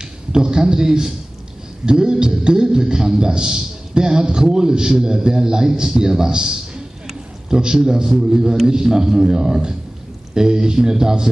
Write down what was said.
Doch Kant rief: Goethe, Goethe kann das. Der hat Kohle, Schiller, der leiht dir was. Doch Schiller fuhr lieber nicht nach New York, ehe ich mir dafür